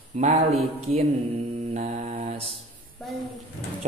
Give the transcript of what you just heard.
Malikin nas.